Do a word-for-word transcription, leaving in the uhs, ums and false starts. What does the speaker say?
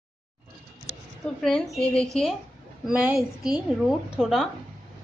तो फ्रेंड्स ये देखिए, मैं इसकी रूट थोड़ा।